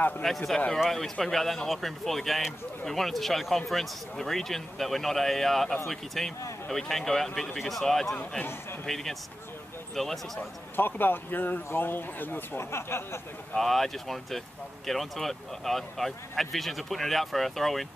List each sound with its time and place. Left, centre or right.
0.2 s a man's voice: centre
10.8 s speech: left
13.6 s speech: centre